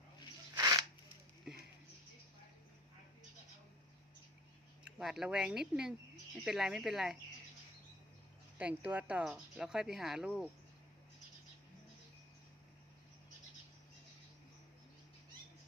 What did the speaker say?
หวาดระแวงนิดนึง ไม่เป็นไรไม่เป็นไร แต่งตัวต่อแล้วค่อยไปหาลูก